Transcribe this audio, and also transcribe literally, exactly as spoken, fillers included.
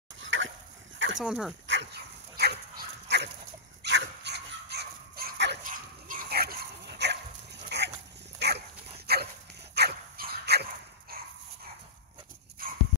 It's on her.